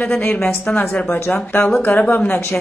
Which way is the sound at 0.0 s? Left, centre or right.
Left.